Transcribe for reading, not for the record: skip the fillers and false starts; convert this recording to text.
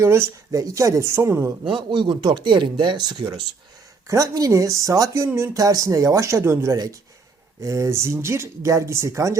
Ve 2 adet somununu uygun tork değerinde sıkıyoruz. Krank milini saat yönünün tersine yavaşça döndürerek zincir gergisi kanca.